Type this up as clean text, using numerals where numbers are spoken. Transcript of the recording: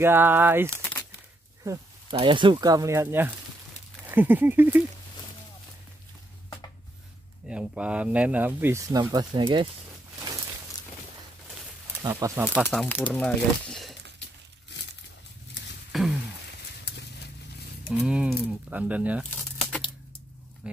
Guys, saya suka melihatnya. Yang panen habis napasnya guys. Napas-napas sampurna guys. Pandannya.